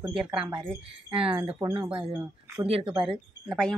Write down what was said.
குந்தி இருக்கிறான் பாரு, இந்த பொண்ணு குந்தி இருக்கு பாரு, இந்த பையன்.